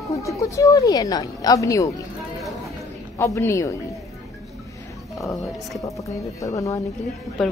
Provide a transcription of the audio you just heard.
कुछ कुछ हो रही है? नहीं, अब नहीं होगी, अब नहीं होगी। और इसके पापा का पेपर बनवाने के लिए पेपर।